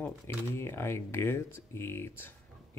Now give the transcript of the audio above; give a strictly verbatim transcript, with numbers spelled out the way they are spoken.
I get it.